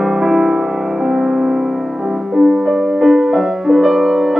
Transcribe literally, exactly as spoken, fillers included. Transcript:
(no speech)